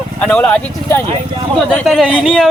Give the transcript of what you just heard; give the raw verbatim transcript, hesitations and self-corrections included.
અને ઓલા અજીત ક્યાં ગયા? તો જતા રે, ઈ નહીં.